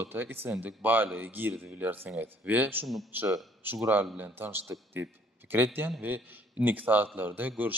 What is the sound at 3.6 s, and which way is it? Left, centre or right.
A man's voice, right.